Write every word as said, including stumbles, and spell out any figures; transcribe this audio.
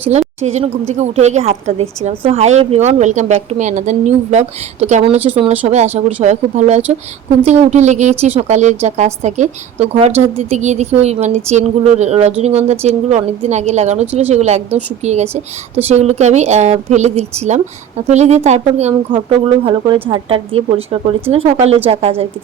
ছিলাম, সেই জন্য ঘুম থেকে উঠে গিয়ে হাতটা দেখছিলাম। So hi everyone, welcome back to my another new vlog. তো কেমন আছো তোমরা সবাই? আশা করি সবাই খুব ভালো আছো। ঘুম থেকে উঠে লেগে গেছি সকালের যা কাজ থাকে। তো ঘর ঝাড় দিতে গিয়ে দেখি ওই মানে চেনগুলো, রজনীগন্ধার চেনগুলো অনেকদিন আগে লাগানো ছিল, সেগুলো একদম শুকিয়ে গেছে। তো সেগুলোকে আমি ফেলে দিচ্ছিলাম। ফেলে দিয়ে তারপর আমি ঘরটাগুলো ভালো করে ঝাড় টাড় দিয়ে পরিষ্কার করেছিলাম, সকালে যা কাজ আর কি।